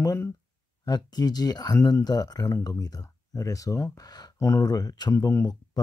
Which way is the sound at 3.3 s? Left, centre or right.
Left.